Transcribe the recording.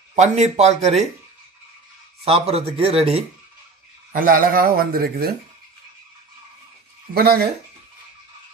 பன்னீர் பால் கறி சாப்பிட்றதுக்கு ரெடி. நல்லா அழகாக வந்திருக்குது. இப்போ நாங்கள்